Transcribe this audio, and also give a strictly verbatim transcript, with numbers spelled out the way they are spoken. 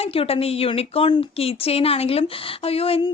ക്യൂട്ടാണ്. ഈ unicorn key chain ആണെങ്കിലും അയ്യോ എന്ത്.